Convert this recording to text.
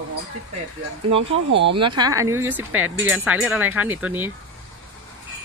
หอม18 เดือน น้องข้าวหอมนะคะอายุ18 เดือนสายเลือดอะไรคะนี่ตัวนี้